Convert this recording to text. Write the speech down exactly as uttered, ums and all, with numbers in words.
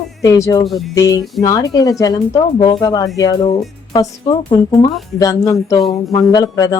తేజోవృద్ధి, నారికేల జలంతో భోగభాగ్యాలు, పసుపు కుంకుమ గంధంతో మంగళప్రదం.